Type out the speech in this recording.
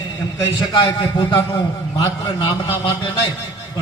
એમ કહી શકાય કે પોતાનું માત્ર નામના માટે નહીં.